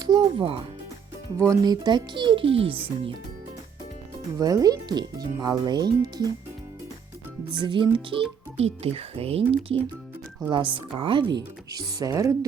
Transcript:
Слова. Вони такі різні. Великі й маленькі, дзвінкі і тихенькі, ласкаві й сердиті.